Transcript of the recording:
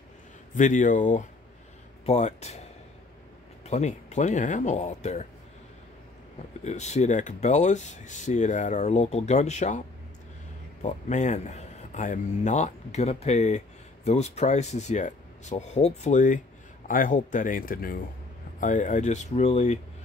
video, but plenty of ammo out there. See it at Cabela's, see it at our local gun shop. But man, I am not gonna pay those prices yet. So hopefully, I hope that ain't the new. I just really